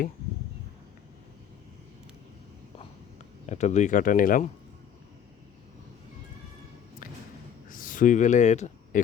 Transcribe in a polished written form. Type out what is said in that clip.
একটা দুই কাটা নিলাম। সুইবেলের।